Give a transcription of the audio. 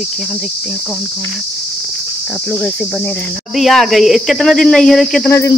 यहाँ देखते हैं कौन कौन है, तो आप लोग ऐसे बने रहना। अभी आ गई, कितना दिन नहीं है, कितना दिन।